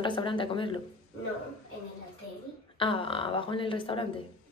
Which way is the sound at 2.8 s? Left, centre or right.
Centre.